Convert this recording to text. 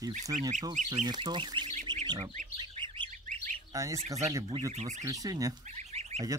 И все не то, все не то. Они сказали, будет в воскресенье. А я